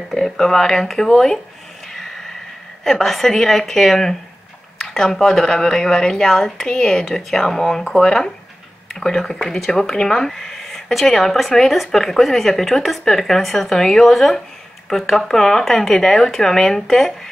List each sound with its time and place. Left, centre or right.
0.1 s speech: centre
2.8 s speech: centre